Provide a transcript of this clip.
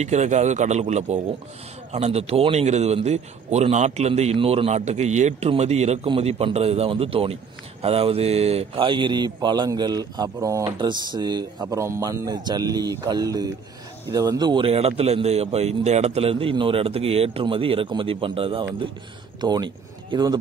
பிடிக்கிறதுக்காக கடலுக்குள்ளே போகும். ஆனால் இந்த தோணிங்கிறது வந்து ஒரு நாட்டிலேருந்து இன்னொரு நாட்டுக்கு ஏற்றுமதி இறக்குமதி பண்ணுறது தான் வந்து தோணி. அதாவது காய்கறி, பழங்கள், அப்புறம் ட்ரெஸ்ஸு, அப்புறம் மண், ஜல்லி, கல், இதை வந்து ஒரு இடத்துல இருந்து இப்போ இந்த இடத்துல இருந்து இன்னொரு இடத்துக்கு ஏற்றுமதி இறக்குமதி பண்ணுறது தான் வந்து தோணி. இது வந்து.